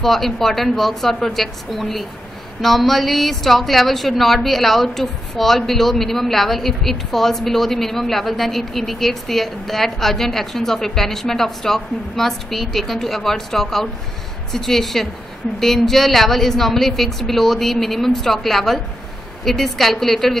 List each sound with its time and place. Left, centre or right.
0.0 s a woman's voice: centre